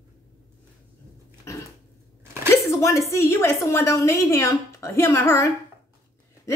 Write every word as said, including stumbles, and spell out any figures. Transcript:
This is one to see you as someone don't need him, or him or her.